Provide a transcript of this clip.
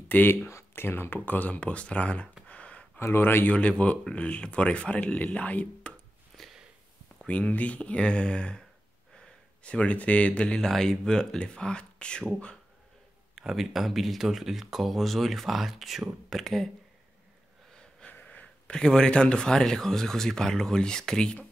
Che è una cosa un po' strana. Allora io vorrei fare le live. Quindi se volete delle live le faccio. Abilito il coso e le faccio perché vorrei tanto fare le cose così parlo con gli iscritti.